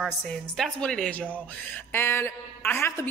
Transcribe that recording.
Our sins. That's what it is, y'all. And I have to be